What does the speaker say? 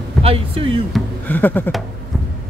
I see you.